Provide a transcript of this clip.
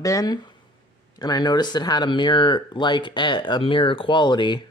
Bin, and I noticed it had a mirror, like a mirror quality.